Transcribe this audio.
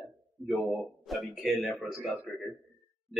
जो अभी खेल रहे हैं first class cricket.